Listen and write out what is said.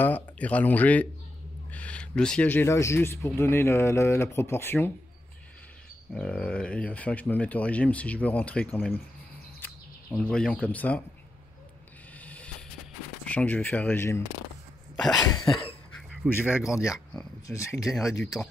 Et rallongé. Le siège est là juste pour donner la proportion. Il va falloir que je me mette au régime si je veux rentrer quand même. En le voyant comme ça, je sens que je vais faire régime. Ou je vais agrandir. Je gagnerai du temps.